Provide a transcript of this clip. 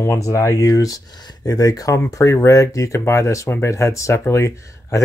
Ones that I use, they come pre-rigged. You can buy the swimbait head separately. I